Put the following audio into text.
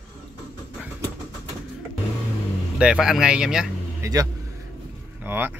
Để phát ăn ngay anh em nhé, thấy chưa? Đó.